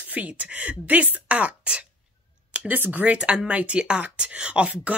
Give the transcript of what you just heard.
Feet. This act, this great and mighty act of God.